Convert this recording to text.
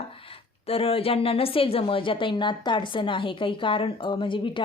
तर ज्यांना नसेल जमत, ज्या ताईंना आत्ता अडचण आहे, काही कारण म्हणजे विटा.